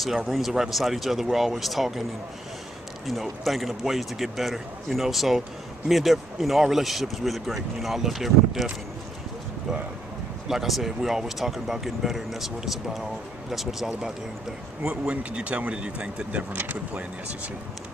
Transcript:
Our rooms are right beside each other. We're always talking and, you know, thinking of ways to get better, you know. So me and Deverin, you know, our relationship is really great. You know, I love Deverin to death, and like I said, we're always talking about getting better, and that's what it's about. That's what it's all about at the end of the day. When could you tell me, did you think that Deverin could play in the SEC?